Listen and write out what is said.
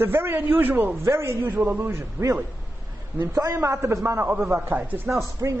A very unusual illusion, really. It's now spring.